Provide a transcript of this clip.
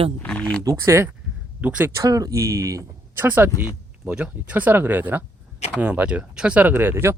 이 녹색 철, 이 철사, 이 뭐죠? 이 철사라 그래야 되나? 맞아요. 철사라 그래야 되죠.